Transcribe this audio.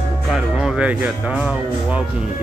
O carvão vegetal, o álcool em